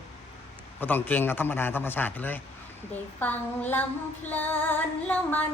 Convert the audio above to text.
บ่ต้องเก่งเอาธรรมดาธรรมชาติไปเลย ได้ฟังลำเพลินแล้วมัน